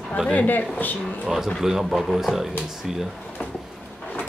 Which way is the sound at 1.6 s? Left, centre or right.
Centre.